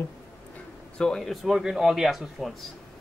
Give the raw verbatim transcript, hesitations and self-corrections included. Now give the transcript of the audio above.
So it's working in all the ASUS phones.